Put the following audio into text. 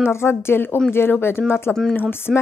الرد ديال الام ديالو بعد ما طلب منهم السماح.